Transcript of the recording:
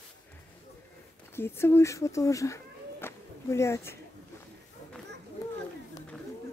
Птица вышла тоже гулять.